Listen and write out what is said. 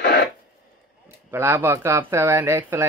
Bravo Golf 7 X-ray.